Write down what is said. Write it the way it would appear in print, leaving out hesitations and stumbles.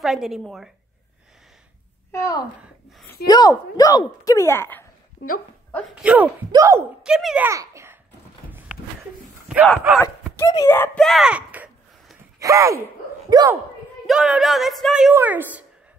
Friend anymore. No. No, no, give me that. Nope. Okay. No, no, give me that. Give me that back. Hey, no, no, no, no, that's not yours.